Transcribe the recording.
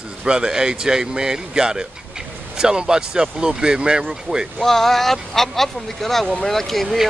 This is brother AJ, man. You got it. Tell him about yourself a little bit, man, real quick. Well, I'm from Nicaragua, man. I came here.